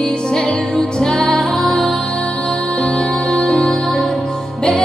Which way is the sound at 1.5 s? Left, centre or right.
Centre.